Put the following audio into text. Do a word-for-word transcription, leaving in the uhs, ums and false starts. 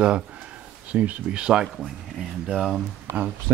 Uh, seems to be cycling, and um, I was